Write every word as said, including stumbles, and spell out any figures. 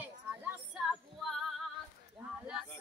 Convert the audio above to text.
A las aguas, a las